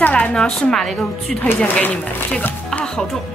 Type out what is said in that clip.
下来呢是买了一个巨推荐给你们，这个啊好重。